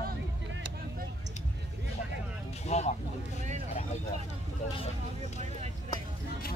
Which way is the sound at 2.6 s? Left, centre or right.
Left.